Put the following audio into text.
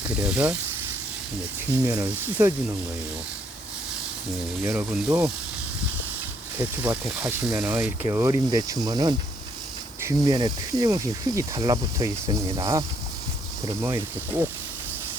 그래서 이제 뒷면을 씻어주는 거예요. 예, 여러분도 배추밭에 가시면은 이렇게 어린 배추면은 뒷면에 틀림없이 흙이 달라붙어 있습니다. 그러면 이렇게 꼭